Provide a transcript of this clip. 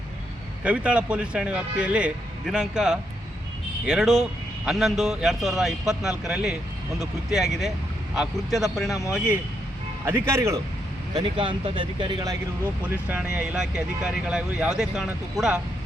Kavital police ಠಾಣೆ ವ್ಯಾಪ್ತಿಯಲ್ಲಿ ದಿನಾಂಕ 2-11-2024ರಲ್ಲಿ ಒಂದು ಕೃತ್ಯ ಆಗಿದೆ. ಆ ಕೃತ್ಯದ ಪರಿಣಾಮವಾಗಿ ಅಧಿಕಾರಿಗಳು, ತನಿಖಾ ಹಂತದ ಅಧಿಕಾರಿಗಳಾಗಿರುವರು, ಪೊಲೀಸ್ ಠಾಣೆಯ ಇಲಾಖೆ ಅಧಿಕಾರಿಗಳಾಗಿರು, ಯಾವುದೇ ಕಾರಣಕ್ಕೂ ಕೂಡ.